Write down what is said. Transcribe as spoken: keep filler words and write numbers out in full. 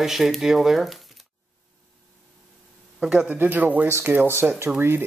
Shaped deal there. I've got the digital weigh scale set to read.